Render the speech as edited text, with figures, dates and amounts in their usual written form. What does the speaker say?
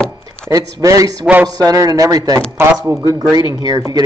It's very well centered and everything. Possible good grading here if you get